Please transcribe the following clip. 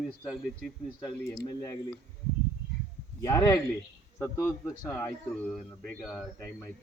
Minister ಆಗಲಿ, chief minister ಆಗಲಿ, MLA ಆಗಲಿ, ಯಾರೇ ಆಗಲಿ, ಸತ್ತೋದ ತಕ್ಷಣ ಆಯಿತು, ಬೇಗ ಟೈಮ್ ಆಯಿತು.